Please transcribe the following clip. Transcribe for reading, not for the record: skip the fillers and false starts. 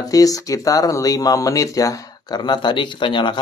Berarti sekitar 5 menit ya, karena tadi kita nyalakan.